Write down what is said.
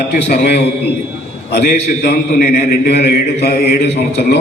Party survey అవుతుంది. అదే సిద్ధాంతం నేను 2007 సంవత్సరంలో.